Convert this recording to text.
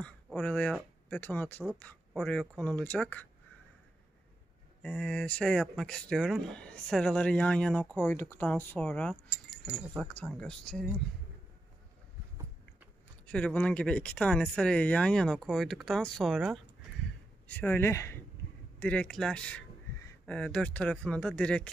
Oraya beton atılıp oraya konulacak. Şey yapmak istiyorum. Seraları yan yana koyduktan sonra şöyle uzaktan göstereyim. Şöyle bunun gibi iki tane serayı yan yana koyduktan sonra şöyle direkler, dört tarafına da direk.